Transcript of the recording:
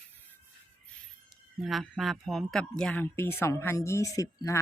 นะคะมาพร้อมกับยางปี 2020 นะคะ